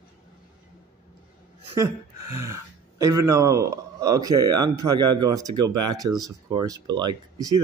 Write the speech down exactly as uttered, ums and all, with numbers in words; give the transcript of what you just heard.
Even though, okay, I'm probably gonna go have to go back to this, of course, but like, you see